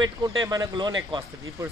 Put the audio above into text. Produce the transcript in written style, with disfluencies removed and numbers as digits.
పెట్టుకుంటే మనకు లోన్ ఎక్కువ వస్తుంది. ఇప్పుడు.